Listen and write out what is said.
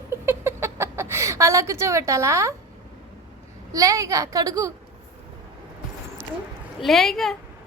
అలా కూర్చోబెట్టాలా? లే ఇక కడుగు, లే ఇక.